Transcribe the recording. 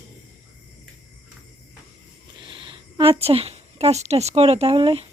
আচ্ছা, কাজ টাজ করো তাহলে।